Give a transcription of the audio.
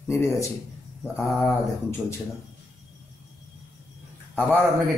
নিভে গেছে, আর দেখুন চলছে না। আবার আপনাকে।